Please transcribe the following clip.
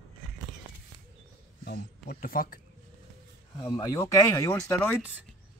What the fuck? Are you okay? Are you on steroids?